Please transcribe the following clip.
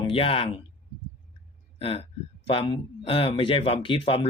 อย่าง ความไม่ใช่ความคิดความ